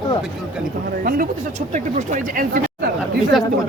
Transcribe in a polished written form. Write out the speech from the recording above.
চুলকানি। মাননীয় উপদেষ্টা, ছোট্ট একটা প্রশ্ন, এই যে এনসিপি।